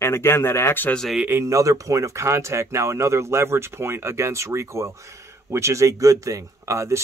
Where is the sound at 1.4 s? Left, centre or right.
Right.